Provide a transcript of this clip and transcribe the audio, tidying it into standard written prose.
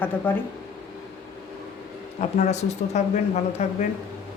পারি। আপনারা সুস্থ থাকবেন, ভালো থাকবেন।